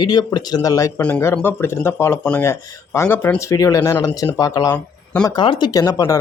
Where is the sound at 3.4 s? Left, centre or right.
Left.